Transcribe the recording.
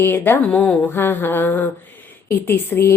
మోహః. ఇతి శ్రీ.